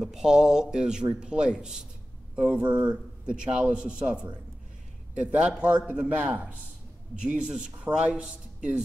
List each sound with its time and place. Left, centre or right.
0.0 s a man's voice: centre